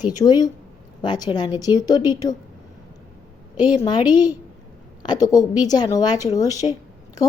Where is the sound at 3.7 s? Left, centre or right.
Centre.